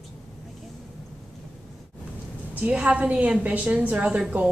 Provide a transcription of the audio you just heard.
I can. Do you have any ambitions or other goals?